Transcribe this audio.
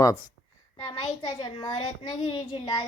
5. रमाईचा जन्म रत्नागिरी जिल्हा.